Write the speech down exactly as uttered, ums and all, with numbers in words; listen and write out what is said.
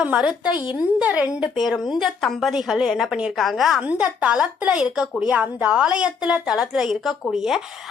மறுத்த இந்த ரெண்டு பேரும், இந்த தம்பதிகள் என்ன பண்ணியிருக்காங்க, அந்த தலத்தில் இருக்கக்கூடிய, அந்த ஆலயத்தில் தலத்தில் இருக்கக்கூடிய